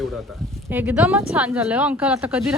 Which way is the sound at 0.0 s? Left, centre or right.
Centre.